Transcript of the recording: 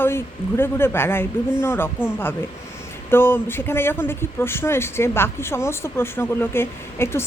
ওই ঘুরে ঘুরে বেড়াই বিভিন্ন রকমভাবে। তো সেখানে যখন দেখি প্রশ্ন এসছে, বাকি সমস্ত প্রশ্নগুলোকে একটু।